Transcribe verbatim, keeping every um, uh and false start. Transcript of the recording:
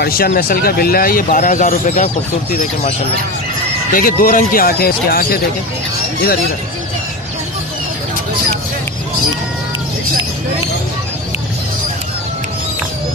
Persian नस्ल का बिल्ला है ये, बारह हज़ार रुपये का। खूबसूरती देखें माशाल्लाह। देखिए दो रंग की आंखें इसकी, आंखें देखें इधर इधर।